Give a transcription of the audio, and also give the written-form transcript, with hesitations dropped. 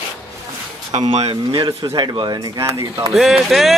मेरो सुसाइड भयो भने कहाँदेखि तल?